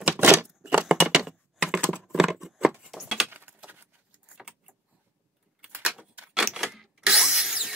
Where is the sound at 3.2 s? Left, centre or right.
Right.